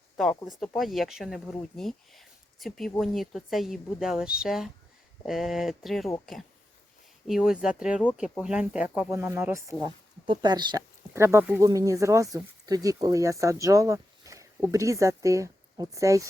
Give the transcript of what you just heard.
Так, в листопаді, якщо не в грудні, цю півонію, то це їй буде лише 3 роки. І ось за 3 роки погляньте, яка вона наросла. По-перше, треба було мені зразу, тоді, коли я саджала, обрізати оцей.